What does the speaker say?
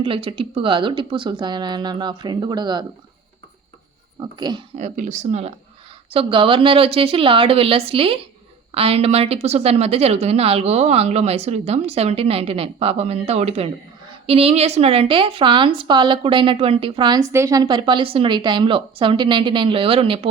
ఇచ్చే టిప్పు కాదు, టిప్పు సుల్తాన్ నా ఫ్రెండ్ కూడా కాదు. ఓకే, ఏదో పిలుస్తున్నా. సో గవర్నర్ వచ్చేసి lord Wellesley and మన టిప్పు సుల్తాన్ మధ్య జరుగుతుంది నాలుగో ఆంగ్లో మైసూర్ యుద్ధం 1799. పాపం ఎంత ఓడిపోయాడు. ఈయన ఏం చేస్తున్నాడంటే ఫ్రాన్స్ పాలకుడైనటువంటి ఫ్రాన్స్ దేశాన్ని పరిపాలిస్తున్నాడు ఈ టైంలో 1799లో. ఎవరు?